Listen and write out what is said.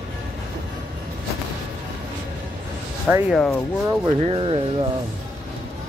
Hey, we're over here at